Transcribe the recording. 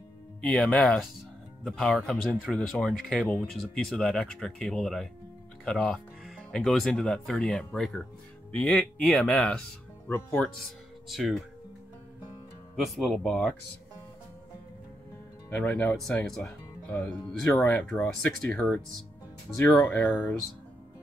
EMS, the power comes in through this orange cable, which is a piece of that extra cable that I cut off, and goes into that 30 amp breaker. The EMS reports to this little box, and right now it's saying it's a 0 amp draw, 60 hertz, 0 errors.